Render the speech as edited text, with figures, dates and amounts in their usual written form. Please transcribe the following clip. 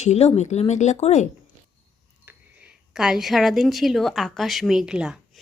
ছিল মেঘলা মেঘলা করে। কাল সারাদিন ছিল আকাশ মেঘলা।